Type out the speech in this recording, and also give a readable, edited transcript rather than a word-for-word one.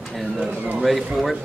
And I'm ready for it.